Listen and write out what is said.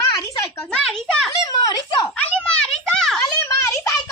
મારી સાયકલ. મારી છે. અલી મારી છે. અલી મારી છે. અલી મારી સાયકલ.